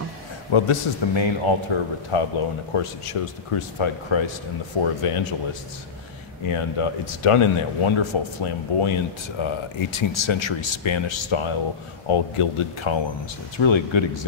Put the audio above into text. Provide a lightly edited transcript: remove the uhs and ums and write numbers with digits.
Well, this is the main altar retablo, and of course it shows the crucified Christ and the four evangelists. And it's done in that wonderful, flamboyant 18th century Spanish style, all gilded columns. It's really a good example.